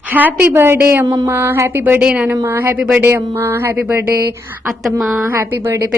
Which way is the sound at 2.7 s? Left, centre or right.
Centre.